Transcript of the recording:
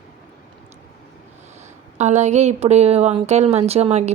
అలాగే ఇప్పుడు వంకాయలు మంచిగా మగ్గి.